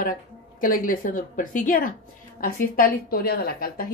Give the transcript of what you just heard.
Para que la iglesia no los persiguiera. Así está la historia de la carta.